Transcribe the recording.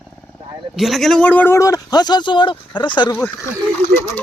गेला गेला, वड वड वड वड, हस हस वड. अरे सर्व.